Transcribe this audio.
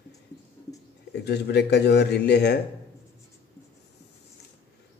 Exhaust break का जो है रिले है।